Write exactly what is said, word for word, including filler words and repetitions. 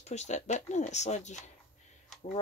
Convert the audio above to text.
Push that button and it slides.